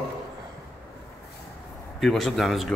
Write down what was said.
Birbaşa dəniz.